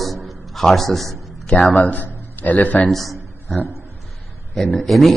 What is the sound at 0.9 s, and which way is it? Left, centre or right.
Speech, centre.